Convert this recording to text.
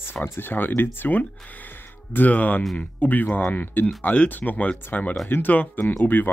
20 Jahre Edition. Dann Obi-Wan in Alt, nochmal zweimal dahinter. Dann Obi-Wan.